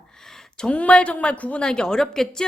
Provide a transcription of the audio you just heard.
정말 정말 구분하기 어렵겠죠?